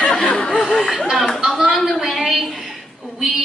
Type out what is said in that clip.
Along the way, we